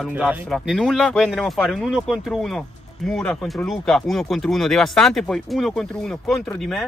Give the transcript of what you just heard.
Allungarsela né nulla. Poi andremo a fare un 1 contro 1 Mura contro Luca, 1 contro 1 devastante, poi 1 contro 1 contro di me.